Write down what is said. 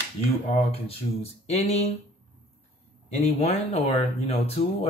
You all can choose any one or, you know, two.